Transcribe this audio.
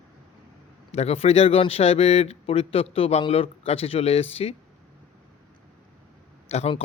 দেখো, ফ্রেজারগঞ্জ সাহেবের পরিত্যক্ত বাংলোর কাছে চলে এসেছি। এখন।